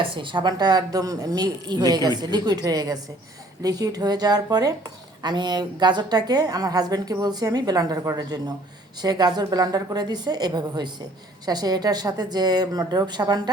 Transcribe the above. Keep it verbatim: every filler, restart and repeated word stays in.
সাবানটা একদম ই হয়ে গেছে, লিকুইড হয়ে গেছে। লিকুইড হয়ে যাওয়ার পরে আমি গাজরটাকে আমার হাজব্যান্ডকে বলছি আমি ব্লেন্ডার করার জন্য, সে গাজর ব্লেন্ডার করে দিছে, এভাবে হয়েছে। শেষে এটার সাথে যে ডোভ সাবানটা।